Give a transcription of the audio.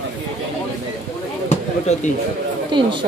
ওটা 300। 300।